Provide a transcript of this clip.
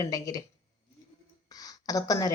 ഉണ്ടെങ്കിൽ അതൊക്കെ ഒന്ന്.